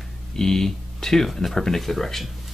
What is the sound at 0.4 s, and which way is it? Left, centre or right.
Speech, centre.